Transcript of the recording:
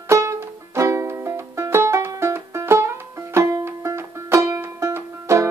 (no speech)